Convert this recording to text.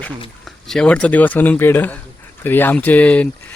शेवटचा दिवस म्हणून पेढ. तर हे आमचे.